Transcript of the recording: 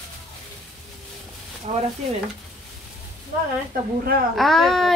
Ahora sí, miren. No hagan esta burrada. Ah,